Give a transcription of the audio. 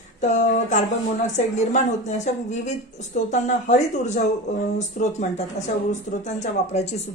तर carbon monoxide निर्माण होत नाही. अशा विविध स्रोतांना हरित ऊर्जा स्रोत म्हणतात. अशा स्रोतांच्या वापराची.